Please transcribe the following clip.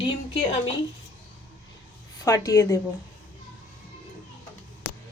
ডিমকে আমি ফাটিয়ে দেব।